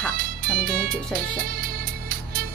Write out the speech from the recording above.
好，妈咪给你9岁选。